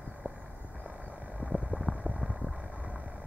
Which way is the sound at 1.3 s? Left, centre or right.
Right.